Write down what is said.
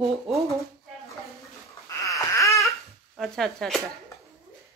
ओ हो, अच्छा अच्छा अच्छा।